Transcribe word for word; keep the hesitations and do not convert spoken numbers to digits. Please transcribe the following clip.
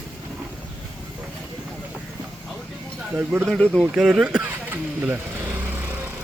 ഇവിടെ നിന്നിട്ട് നോക്കിയാലൊരു ഉണ്ടല്ലേ.